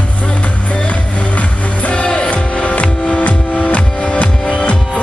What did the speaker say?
Sai perché? Te.